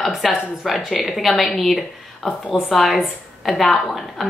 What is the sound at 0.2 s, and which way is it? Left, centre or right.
A woman's voice, centre.